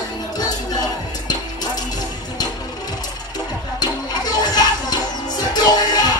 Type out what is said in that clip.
Do it up. Do it up.